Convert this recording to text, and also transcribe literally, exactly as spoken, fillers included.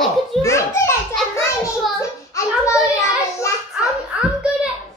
Good. I'm gonna draw my name too and draw I'm good at the letters. I'm, I'm good at.